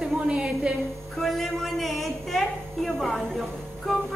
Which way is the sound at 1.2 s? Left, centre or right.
Centre.